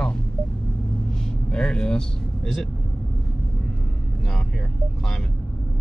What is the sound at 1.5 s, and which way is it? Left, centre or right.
Speech, centre.